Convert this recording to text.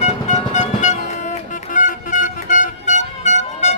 (no speech)